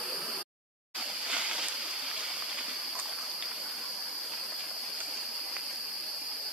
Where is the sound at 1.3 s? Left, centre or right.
Right.